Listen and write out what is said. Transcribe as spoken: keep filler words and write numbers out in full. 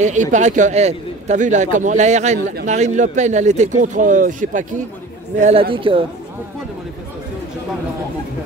Et il paraît que, eh, t'as vu là, comment la R N, Marine Le Pen, elle était contre euh, je sais pas qui, mais elle a dit que. Pourquoi les manifestations? Je parle avec mon frère.